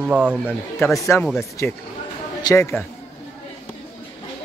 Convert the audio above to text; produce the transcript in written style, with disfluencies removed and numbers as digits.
اللهم امين. تبسموا بس، تشيك تشيكا.